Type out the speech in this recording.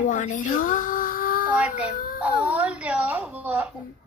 Want it all. For them all the.